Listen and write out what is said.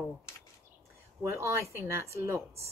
Well, I think that's lots.